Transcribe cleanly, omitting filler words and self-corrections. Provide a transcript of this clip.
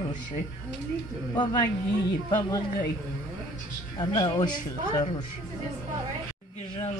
Хороший. Помоги ей, помогай. Она очень хорошая. Бежала.